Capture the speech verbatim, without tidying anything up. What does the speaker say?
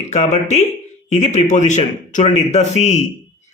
కాబట్టి ఇది ప్రిపోజిషన్. చూడండి, the sea.